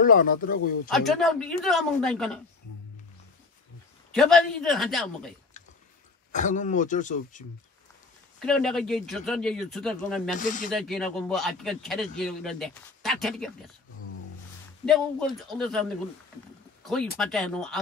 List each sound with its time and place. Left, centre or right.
0.0 s speech: left
0.8 s speech: centre
4.1 s speech: centre
6.3 s speech: centre
8.4 s speech: centre
10.3 s speech: centre
10.7 s speech: centre
14.9 s speech: centre